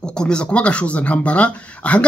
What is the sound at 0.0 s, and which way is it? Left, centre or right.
Speech, centre.